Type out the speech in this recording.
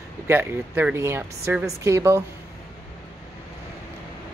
You've got your 30 amp service cable.